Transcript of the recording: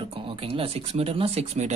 இருக்கும். ஓகேங்களா? 6 மீட்டர்னா 6 மீட்டர்.